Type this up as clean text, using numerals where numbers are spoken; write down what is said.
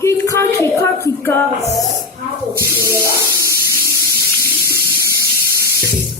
키카 키카 키카.